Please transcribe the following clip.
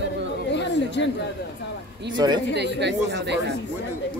They had an agenda. Sorry? Even today, you guys see how they have.